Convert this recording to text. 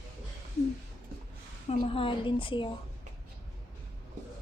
Mamahalin siya.